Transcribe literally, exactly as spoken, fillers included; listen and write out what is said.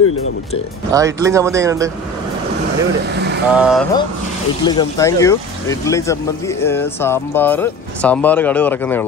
ആ ഇഡ്ഡലി ചമ്മന്തി എങ്ങനെയുണ്ട്? ആഹാ, ഇഡ്ഡലി ചമ്മന്തി, thank you. Idli ചമ്മന്തി, സാമ്പാർ, സാമ്പാർ കടുക് വറക്കുന്നേ ഉള്ളൂ.